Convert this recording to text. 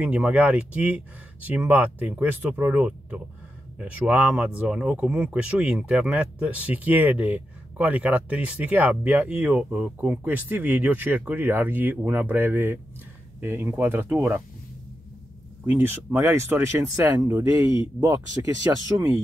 Quindi magari chi si imbatte in questo prodotto su Amazon o comunque su internet si chiede quali caratteristiche abbia. Io con questi video cerco di dargli una breve inquadratura. Quindi magari sto recensendo dei box che si assomigliano.